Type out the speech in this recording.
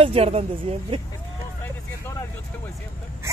Jordan de siempre. Es que todos traen de $100, yo traigo de 100.